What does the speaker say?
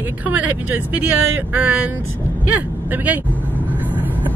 Comment, I hope you enjoyed this video, and yeah, there we go.